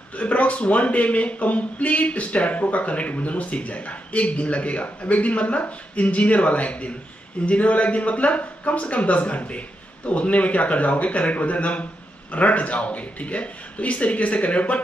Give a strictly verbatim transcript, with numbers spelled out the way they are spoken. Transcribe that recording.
तो approx one day में complete stat pro का कनेक्ट वर्जन वो सीख जाएगा। एक दिन लगेगा। अब एक दिन मतलब इंजीनियर वाला एक दिन, इंजीनियर वाला एक दिन मतलब कम से कम दस घंटे, तो उतने में क्या कर जाओगे, कनेक्ट वर्जन एकदम रट जाओगे, ठीक है। तो इस तरीके से कनेक्ट। बट।